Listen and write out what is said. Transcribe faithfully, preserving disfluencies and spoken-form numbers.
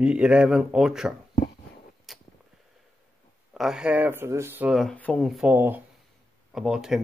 Mi eleven Ultra. I have this uh, phone for about ten.